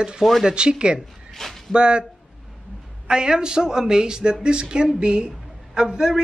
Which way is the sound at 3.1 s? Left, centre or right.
Centre.